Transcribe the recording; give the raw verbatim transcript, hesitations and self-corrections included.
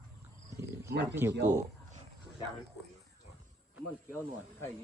มัน ฮิวโก้ มันเขียวนวดไข่